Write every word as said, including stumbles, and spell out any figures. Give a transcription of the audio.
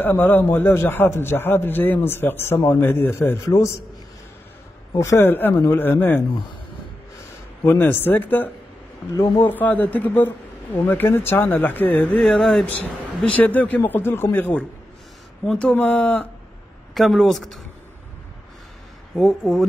اما راهم ولاو جحافل جحافل جايين من صفاقس، سمعوا المهدية فيها الفلوس وفيها الأمن والأمان و... والناس ساكته، الأمور قاعدة تكبر وما كانتش عندنا الحكاية هذه، راهي باش باش يبداو كيما قلت لكم يغوروا، وأنتم كملوا وسكتوا. و...